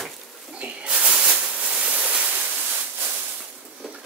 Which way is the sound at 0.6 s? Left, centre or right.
Right.